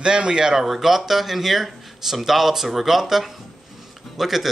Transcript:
Then we add our ricotta in here, some dollops of ricotta. Look at this.